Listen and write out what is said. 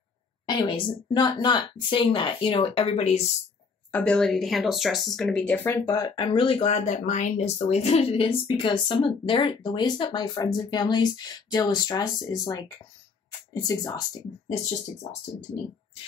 Anyways, not saying that, you know, everybody's ability to handle stress is going to be different, but I'm really glad that mine is the way that it is, because some of the ways that my friends and families deal with stress is like, it's exhausting. It's just exhausting to me.